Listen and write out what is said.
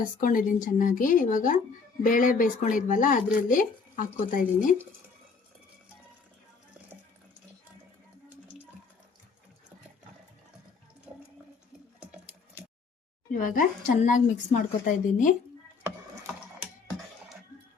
ಕಸ್ಕೊಂಡಿದ್ದೀನಿ ಚೆನ್ನಾಗಿ. ಇವಾಗ ಬೇಳೆ ಬೇಯಿಸ್ಕೊಂಡಿದ್ವಲ್ಲ, ಅದರಲ್ಲಿ ಹಾಕ್ಕೋತಾ ಇದ್ದೀನಿ. ಇವಾಗ ಚೆನ್ನಾಗಿ ಮಿಕ್ಸ್ ಮಾಡ್ಕೋತಾ ಇದ್ದೀನಿ.